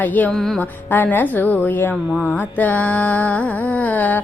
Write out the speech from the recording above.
మాయమ్మ అనసూయ మాత.